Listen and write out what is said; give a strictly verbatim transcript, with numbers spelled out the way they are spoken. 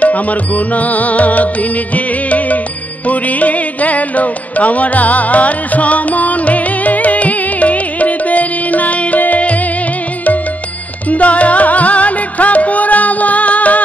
আমার গোনা দিন যে ফুরিয়ে গেল, আমার আর সমনের দেরি নাই রে। দয়াল ঠাকুর আমার।